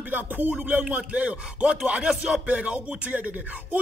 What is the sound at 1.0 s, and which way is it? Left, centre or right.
Speech, right.